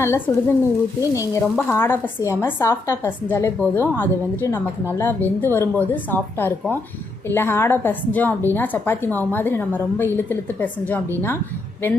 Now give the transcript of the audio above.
நல்லா சுடுதண்ணி ஊற்றி நீங்கள் ரொம்ப ஹார்டாக பிசையாமல் சாஃப்டாக பிசைஞ்சாலே போதும். அது வந்துட்டு நமக்கு நல்லா வெந்து வரும்போது சாஃப்டாக இருக்கும். இல்லை ஹார்டாக பிசைஞ்சோம் அப்படின்னா சப்பாத்தி மாவு மாதிரி நம்ம ரொம்ப இழுத்து இழுத்து பிசைஞ்சோம் அப்படின்னா.